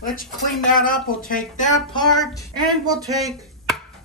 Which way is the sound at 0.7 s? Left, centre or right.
Left.